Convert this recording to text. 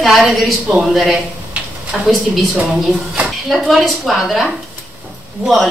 Cercare di rispondere a questi bisogni. L'attuale squadra vuole